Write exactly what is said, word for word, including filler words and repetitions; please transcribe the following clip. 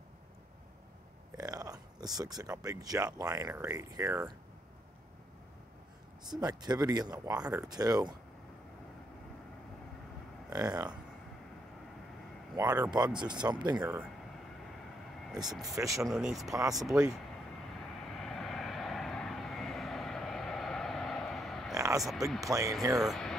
Yeah, this looks like a big jetliner right here. Some activity in the water too. Yeah. Water bugs or something, or maybe some fish underneath possibly. Yeah, that's a big plane here.